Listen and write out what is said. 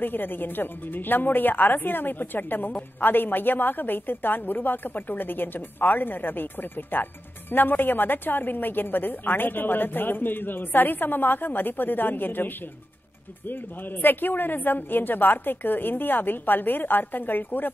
கூறுகிறது என்றும் நம்முடைய அரசியலமைப்பு சட்டமும் அதை மையமாக வைத்துத்தான் உருவாக்கப்பட்டுள்ளது என்றும் ஆளுநர் ரவி குறிப்பிட்டார். நம்முடைய மதச்சார்பின்மை என்பது அனைத்து மதத்தையும் சரிசமமாக மதிப்பதுதான் என்றும் செக்யூலரிசம் என்ற வார்த்தைக்கு இந்தியாவில் பல்வேறு அர்த்தங்கள் கூற.